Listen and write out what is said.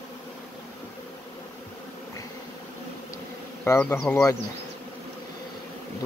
Правда, голодні.